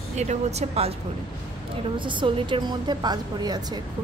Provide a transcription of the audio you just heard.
এটা হচ্ছে 5 ভরি, এটা হচ্ছে সলিডের মধ্যে 5 ভরি আছে। খুব।